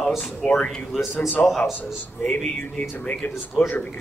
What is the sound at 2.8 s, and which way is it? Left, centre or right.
Speech, left.